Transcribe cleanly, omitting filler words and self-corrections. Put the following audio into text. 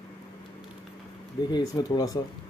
देखिए इसमें थोड़ा सा।